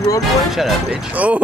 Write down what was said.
Road boy? Shut up, bitch. Oh.